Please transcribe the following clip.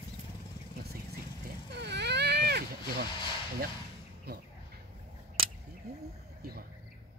Nó xì xì thế. Xì chị Hoàng. Nhá. Nó. Chị Hoàng.